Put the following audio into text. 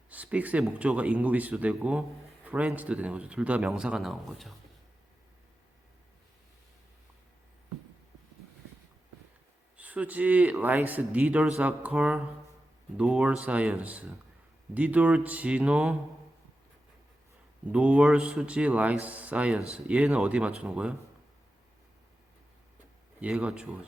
Speaks의 목적어가 English도 되고 French도 되는 거죠. 둘 다 명사가 나온 거죠. 수지 likes neither soccer nor science. Neither 진호 nor 수지 likes science. 얘는 어디 맞추는 거예요? 얘가 주어지.